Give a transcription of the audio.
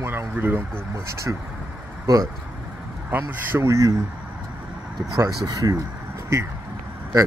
One I really don't go much to, but I'm gonna show you the price of fuel here at